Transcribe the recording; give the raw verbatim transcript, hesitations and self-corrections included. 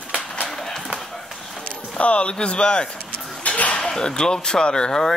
Oh, look who's back. The Globetrotter, how are